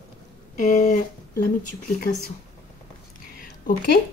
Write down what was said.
La multiplication. OK.